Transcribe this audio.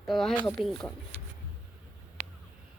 เราให้เขาบินก่อน